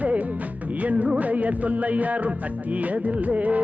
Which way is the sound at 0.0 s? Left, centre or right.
Right.